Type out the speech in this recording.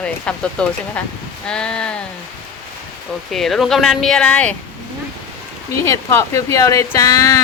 เลยคำโตๆใช่ไหมคะ โอเค แล้วลุงกำนันมีอะไร มีเห็ดเผาะเพียวๆเลยจ้า